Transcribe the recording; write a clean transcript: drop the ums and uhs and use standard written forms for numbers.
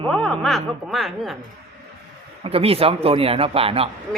บ่มาเขาก็มาเฮือน มันก็มีสองตัวนี่แหละเนาะป้าเนาะ